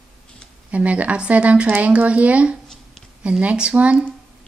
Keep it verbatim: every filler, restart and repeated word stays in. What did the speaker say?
And make an upside down triangle here. And next one.